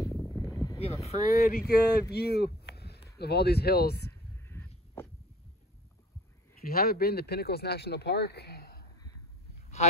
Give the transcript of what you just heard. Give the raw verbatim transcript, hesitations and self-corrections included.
We have a pretty good view of all these hills. If you haven't been to Pinnacles National Park,